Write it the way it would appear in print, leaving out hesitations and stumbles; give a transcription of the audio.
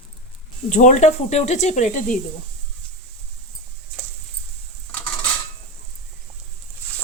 ঝোলটা ফুটে উঠেছে, এবার এটা দিয়ে দেবো।